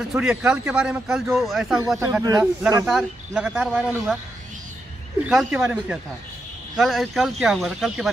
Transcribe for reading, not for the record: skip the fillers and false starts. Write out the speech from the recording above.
छोड़िए कल के बारे में, कल जो ऐसा हुआ था घटना लगातार लगातार वायरल हुआ, कल के बारे में क्या था? कल क्या हुआ था कल के बारे?